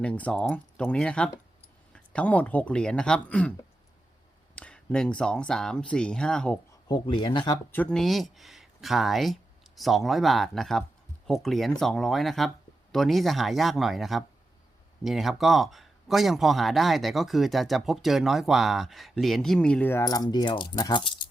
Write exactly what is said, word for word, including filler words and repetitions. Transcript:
หนึ่ง สอง ตรงนี้นะครับ ทั้งหมด หก เหรียญนะครับ หนึ่ง สอง สาม สี่ ห้า หก หก เหรียญนะครับ ชุดนี้ ขาย สองร้อย บาทนะครับ หก เหรียญสองร้อย นะครับ ตัวนี้จะหายากหน่อยนะครับ นี่นะครับก็ก็ยังพอหาได้แต่ก็คือจะจะพบเจอน้อยกว่าเหรียญที่มีเรือลำเดียวนะครับ